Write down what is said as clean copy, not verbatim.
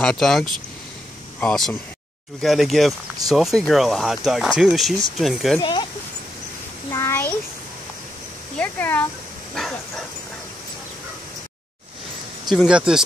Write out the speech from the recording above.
Hot dogs. Awesome. We got to give Sophie girl a hot dog too. She's been good. Sit. Nice. Your girl. It's even got this.